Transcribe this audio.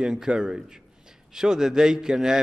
Encourage so that they can have.